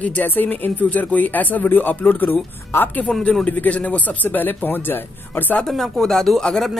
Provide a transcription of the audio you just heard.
कि जैसे ही मैं इन फ्यूचर कोई ऐसा वीडियो अपलोड करूं आपके फोन में जो नोटिफिकेशन है वो सबसे पहले पहुंच जाए। और साथ में मैं आपको बता दूं, अगर आपने